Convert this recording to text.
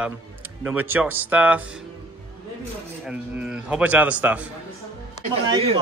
Noble George stuff, and a whole bunch of other stuff.